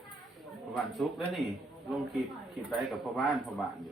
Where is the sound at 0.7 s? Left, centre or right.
Centre.